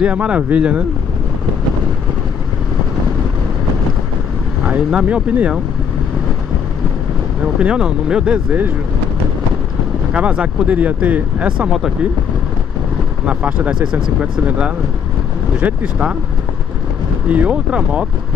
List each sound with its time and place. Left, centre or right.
0.0 s speech: centre
4.6 s speech: centre
7.4 s speech: centre
10.1 s speech: centre
13.2 s speech: centre
17.3 s speech: centre